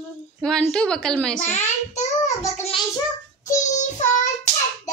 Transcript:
1 2 buckle my shoe. 1 2 buckle my shoe. 3 4.